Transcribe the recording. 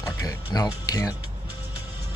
Okay, no, can't.